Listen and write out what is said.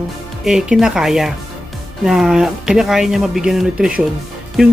eh kinakaya niya mabigyan ng nutrisyon yung